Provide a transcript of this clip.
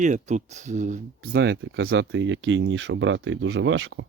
Тут, знаєте, казати, який ніж обрати, дуже важко.